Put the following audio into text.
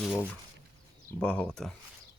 Багато.